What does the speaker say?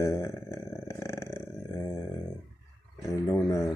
لون.